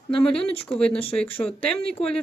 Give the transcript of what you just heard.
На малюночку видно, що якщо темний колір,